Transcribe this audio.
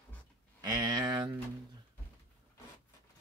And